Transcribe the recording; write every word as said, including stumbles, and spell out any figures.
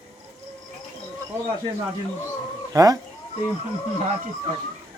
সব আছে মাটির মধ্যে। হ্যাঁ, এই মাটি থাকে।